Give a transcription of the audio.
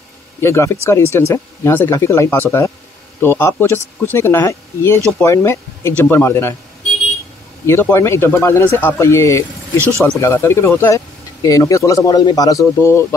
ये ग्राफिक्स का रेजिस्टेंस है, यहाँ से ग्राफिक का लाइन पास होता है। तो आपको जस्ट कुछ नहीं करना है, ये जो पॉइंट में एक जंपर मार देना है, ये तो पॉइंट में एक जंपर मार देने से आपका ये इशू सॉल्व हो जाएगा। कभी कभी होता है कि नोकिया 1600 मॉडल में 1202,